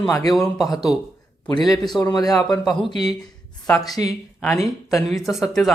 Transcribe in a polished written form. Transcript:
मागे वळून पाहतो. पुढील एपिसोडमध्ये आपण पाहू की साक्षी आणि तन्वीचं सत्य.